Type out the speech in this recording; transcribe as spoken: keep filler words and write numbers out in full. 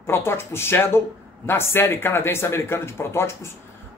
Protótipo Shadow, na série canadense-americana de protótipos.